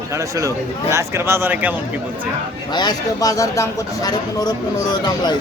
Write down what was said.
16.5। আজকের বাজারে কেমন কি বলছে? ভাই আজকে বাজার দাম কত? 15.5, 15 দাম লাগে।